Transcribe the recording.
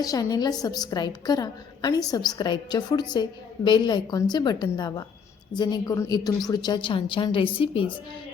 चॅनेलला सबस्क्राईब करा आणि सबस्क्राईबच्या पुढचे बेल आयकॉनचे बटन दाबा, जेणेकरून इथून पुढच्या छान छान रेसिपीज.